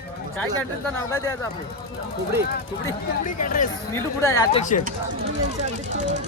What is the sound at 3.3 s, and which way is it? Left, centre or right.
Speech, left.